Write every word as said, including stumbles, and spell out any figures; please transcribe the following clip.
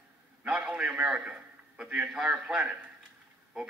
Not only America, but the entire planet will